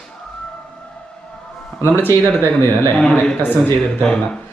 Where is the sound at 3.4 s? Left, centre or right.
Left.